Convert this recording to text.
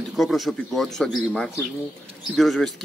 Προσωπικό, τους αντιδημάρχους μου, την πυροσβεστική.